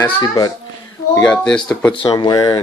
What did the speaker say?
Messy, but we got this to put somewhere.